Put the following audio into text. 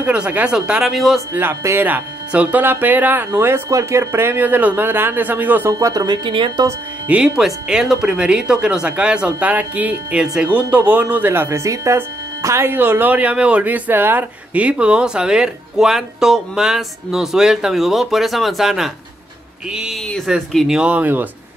Que nos acaba de soltar, amigos, la pera. Soltó la pera, no es cualquier premio, es de los más grandes, amigos, son 4500. Y pues es lo primerito que nos acaba de soltar aquí, el segundo bonus de las fresitas. Ay, dolor, ya me volviste a dar. Y pues vamos a ver cuánto más nos suelta, amigos. Vamos por esa manzana. Y se esquineó, amigos.